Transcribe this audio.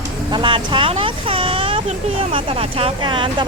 ตลาดเช้านะคะ เพื่อนๆมาตลาดเช้ากันตลาด